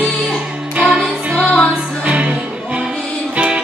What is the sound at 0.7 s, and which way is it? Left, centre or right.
Music, right.